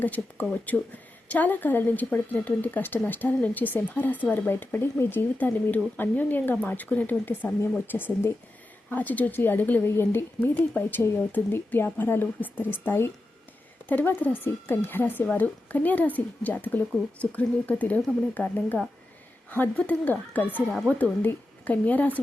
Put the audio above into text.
చెప్పుకోవచ్చు. చాలా కాలం నుంచి పడుతున్నటువంటి కష్ట నష్టాల నుంచి సింహరాశి వారు బయటపడి మీ జీవితాన్ని మీరు అన్యోన్యంగా మార్చుకునేటువంటి సమయం వచ్చేసింది. ఆచిచూచి అడుగులు వేయండి, మీదే పై చేయి అవుతుంది. వ్యాపారాలు విస్తరిస్తాయి. తరువాత రాశి కన్యారాశి వారు. కన్యారాశి జాతకులకు శుక్రుని యొక్క తిరోగమనం కారణంగా అద్భుతంగా కలిసి రాబోతోంది. కన్యారాశి.